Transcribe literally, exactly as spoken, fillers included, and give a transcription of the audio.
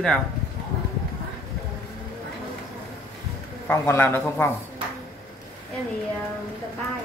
Nào? Phong còn làm được không Phong? Em thì uh, tập ba.